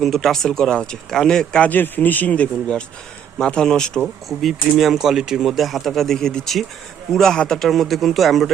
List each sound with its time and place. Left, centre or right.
0.0 s speech: centre
1.6 s speech: left; by 4.0 s centre
4.0 s speech: centre